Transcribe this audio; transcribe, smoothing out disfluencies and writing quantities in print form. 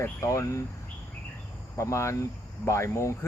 ตอน ประมาณบ่ายโมงค